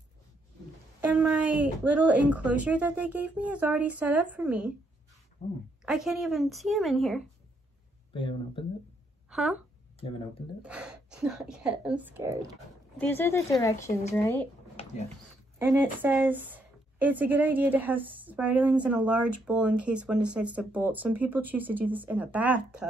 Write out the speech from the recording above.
And my little enclosure that they gave me is already set up for me. Oh. I can't even see him in here. But you haven't opened it? Huh? You haven't opened it? Not yet. I'm scared. These are the directions, right? Yes. And it says, it's a good idea to have spiderlings in a large bowl in case one decides to bolt. Some people choose to do this in a bathtub.